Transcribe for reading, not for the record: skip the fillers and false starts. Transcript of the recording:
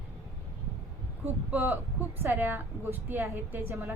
खूप खूप साऱ्या गोष्टी आहेत त्या ज्या मला.